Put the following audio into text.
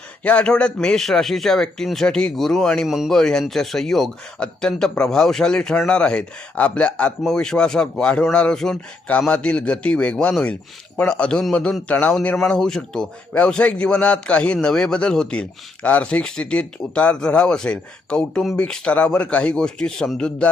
या आठवड्यात मेष राशीच्या व्यक्तींसाठी गुरु आणि मंगळ यांचे संयोग अत्यंत प्रभावशाली ठरणार आहेत. आपल्या आत्मविश्वासात वाढ होणार असून कामातील गती वेगवान होईल, पण अधूनमधून तणाव निर्माण होऊ शकतो. व्यावसायिक जीवनात काही नवे बदल होतील. आर्थिक स्थितीत उतार चढाव असेल. कौटुंबिक स्तरावर काही गोष्टी समजूतदार.